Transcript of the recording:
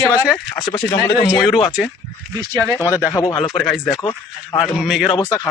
আশেপাশে জঙ্গলে তো ময়ূরও আছে, বৃষ্টি হবে, তোমাদের দেখাবো ভালো করে গাইস দেখো। আর মেঘের অবস্থা।